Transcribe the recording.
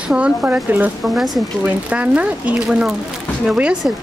Son para que los pongas en tu ventana y bueno, me voy a acercar.